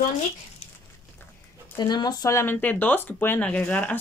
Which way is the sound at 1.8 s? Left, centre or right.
Left.